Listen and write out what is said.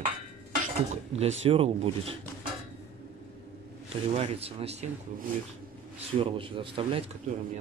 Штука для сверл будет. Приварится на стенку и будет сверла сюда вставлять, которым я